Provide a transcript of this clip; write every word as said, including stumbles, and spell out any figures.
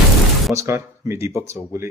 नमस्कार, मी दीपक चौगुले.